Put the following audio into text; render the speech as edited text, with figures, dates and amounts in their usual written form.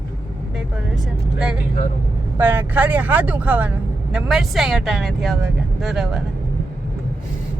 Decoration. Lighting સારું. પણ ખાલી હાદું ખાવાનું ને મરચાં અટાણેથી આવે કે દોરાવાના.